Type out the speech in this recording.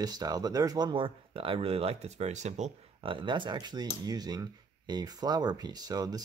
This style, but there's one more that I really like that's very simple, and that's actually using a flower piece. So this